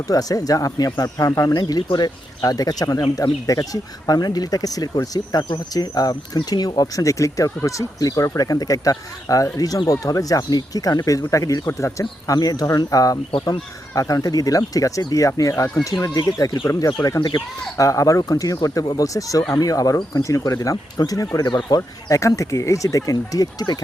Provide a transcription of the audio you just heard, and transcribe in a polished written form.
আছে যা আপনি আপনার পার্মানেন্ট ডিলিট করে দেখাচ্ছি আপনাদের। আমি দেখাচ্ছি, পার্মানেন্ট ডিলিটটাকে সিলেক্ট করেছি। তারপর হচ্ছে কন্টিনিউ অপশন যে ক্লিকটা করছি। ক্লিক করার পর এখান থেকে একটা রিজন বলতে হবে যে আপনি কী কারণে ফেসবুকটাকে ডিলিট করতে চাচ্ছেন। আমি ধরেন প্রথম কারণটা দিয়ে দিলাম, ঠিক আছে। দিয়ে আপনি কন্টিনিউয়ের দিকে ক্লিক করবেন। দেওয়ার পর এখান থেকে আবারও কন্টিনিউ করতে বলছে। সো আমিও আবারও কন্টিনিউ করে দিলাম। কন্টিনিউ করে দেওয়ার পর এখান থেকে এই যে দেখেন ডিঅ্যাক্টিভ।